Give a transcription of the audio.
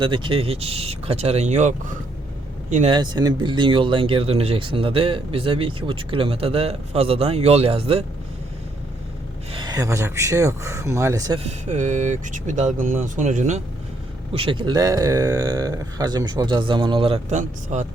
Dedi ki hiç kaçarın yok. Yine senin bildiğin yoldan geri döneceksin dedi. Bize bir 2,5 kilometrede fazladan yol yazdı. Yapacak bir şey yok. Maalesef küçük bir dalgınlığın sonucunu bu şekilde harcamış olacağız zaman olaraktan. Saat